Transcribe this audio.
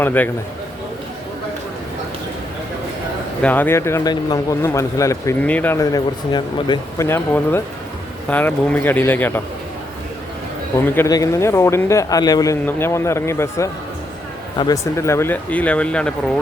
പണിതേക്കുന്നത്. ഇത് ആദ്യമായിട്ട് കണ്ടു കഴിഞ്ഞപ്പോൾ നമുക്കൊന്നും മനസ്സിലായില്ല. പിന്നീടാണ് ഇതിനെക്കുറിച്ച് ഞാൻ ഇപ്പം ഞാൻ പോകുന്നത് താഴെ ഭൂമിക്കടിയിലേക്കാട്ടോ. ഭൂമിക്കടിയിലേക്കെന്ന് പറഞ്ഞാൽ റോഡിന്റെ ആ ലെവലിൽ നിന്നും ഞാൻ വന്ന് ഇറങ്ങിയ ബസ്, ആ ബസ്സിന്റെ ലെവല് ഈ ലെവലിലാണ് ഇപ്പോൾ റോഡ്.